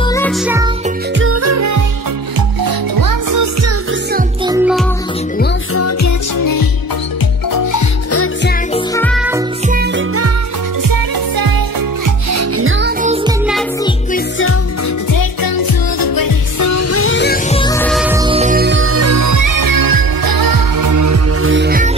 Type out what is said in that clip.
Let shine through the rain. The ones who stood for something more, we won't forget your name. The tide is high, say goodbye, we set it sail. And all those midnight secrets, so we'll take them to the grave. So when I'm gone, when I'm gone.